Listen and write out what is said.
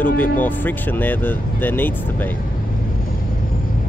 Little bit more friction there than there needs to be.